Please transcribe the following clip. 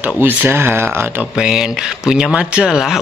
Atau usaha atau pengen punya majalah.